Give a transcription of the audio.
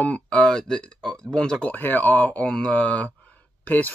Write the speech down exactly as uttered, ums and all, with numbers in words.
Uh, the uh, ones I got here are on the P S.